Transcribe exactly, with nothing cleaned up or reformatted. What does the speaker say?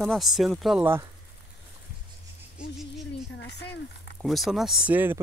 Tá nascendo pra lá. O gergelim tá nascendo? Começou a nascer, depois.